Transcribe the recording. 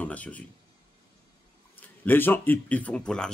Nations Unies. Les gens, ils font pour l'argent.